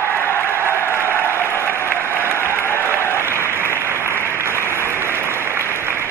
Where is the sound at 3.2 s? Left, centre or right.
Right.